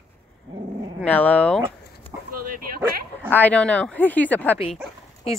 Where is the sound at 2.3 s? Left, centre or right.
Right.